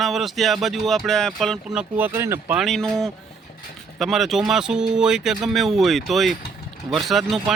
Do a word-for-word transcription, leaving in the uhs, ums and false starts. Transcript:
વર્ષથી આ બાજુ આપણે પાલનપુરના કૂવા કરીને પાણીનું, તમારે ચોમાસું હોય કે ગમે એવું હોય તોય વરસાદનું પાણી.